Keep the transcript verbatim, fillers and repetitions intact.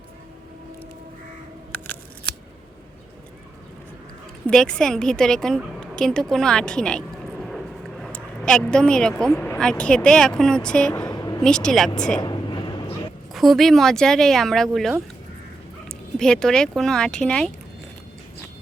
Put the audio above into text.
দেখছেন ভিতরে কোন কিন্তু কোনো আঠি নাই, একদম এরকম। আর খেতে এখন হচ্ছে মিষ্টি লাগছে। খুবই মজার এই আমড়াগুলো, ভেতরে কোনো আঠি নাই।